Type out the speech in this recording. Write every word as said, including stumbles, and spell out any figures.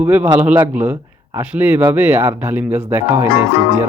খুবই ভালো লাগলো। আসলে এভাবে আর ডালিম গাছ দেখা হয় নাই সৌদি।